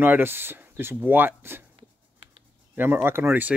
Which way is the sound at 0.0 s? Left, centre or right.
Right.